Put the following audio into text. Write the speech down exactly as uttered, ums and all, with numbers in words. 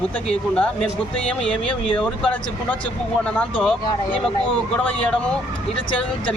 గుత్తకి ఇవ్వకుండా మేము గుత్త ఏమి ఏమి ఏమి ఎవరి కాడ చెప్పుకుంటా చెప్పుకోకుండా దాంతో ఈమెకు గొడవ చేయడము ఇది చేయడం జరిగింది.